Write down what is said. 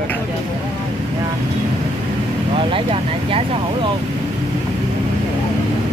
Rồi lấy cho anh này trái sở hữu luôn.